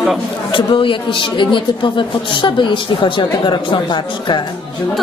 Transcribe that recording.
Czy były jakieś nietypowe potrzeby, jeśli chodzi o tegoroczną paczkę? To